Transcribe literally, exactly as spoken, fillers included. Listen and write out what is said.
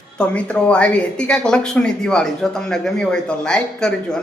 તો મિત્રો, આવી હતી કાંઈક લક્ષુની દિવાળી. જો તમને ગમી હોય તો લાઈક કરજો.